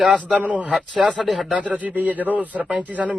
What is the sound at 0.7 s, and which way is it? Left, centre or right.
Speech, centre.